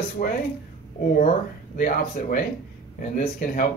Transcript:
This way or the opposite way, and this can help.